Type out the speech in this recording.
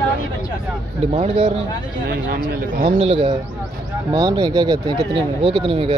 Demand कर रहे हैं? नहीं, हमने लगाया। हमने लगाया। मान रहे हैं, क्या कहते हैं, कितने में? वो कितने में?